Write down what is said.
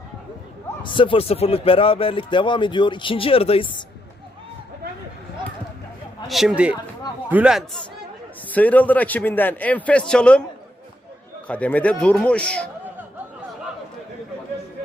0-0'lık beraberlik devam ediyor. İkinci yarıdayız. Şimdi Bülent sıyrıldı rakibinden. Enfes çalım. Kademede durmuş.